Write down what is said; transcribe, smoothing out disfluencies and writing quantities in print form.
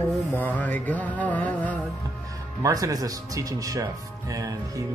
Oh my God. Martin is a teaching chef, and he